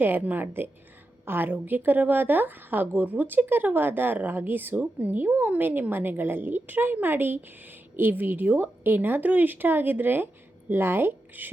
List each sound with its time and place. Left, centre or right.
0.0 s a woman's voice: right